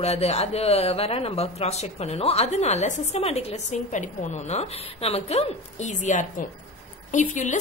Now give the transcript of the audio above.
அது வேற நம்ம கிராஸ் செக் பண்ணணும். அதனால சிஸ்டமேட்டிக் லிஸ்டிங் படி போனோம்னா நமக்கு ஈஸியா இருக்கும். If you